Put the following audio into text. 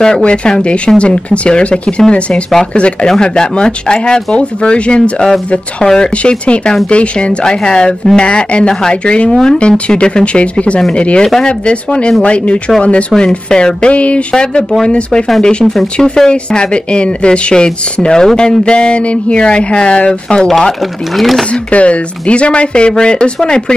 Start with foundations and concealers. I keep them in the same spot because like I don't have that much. I have both versions of the Tarte Shape Tape foundations. I have matte and the hydrating one in two different shades because I'm an idiot. I have this one in light neutral and this one in fair beige. I have the Born This Way foundation from Too Faced. I have it in this shade Snow. And then in here I have a lot of these because these are my favorite. This one I pretty